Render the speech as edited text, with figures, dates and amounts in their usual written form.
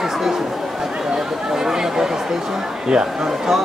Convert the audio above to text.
Station, at the original Boca Station. Yeah. On the top.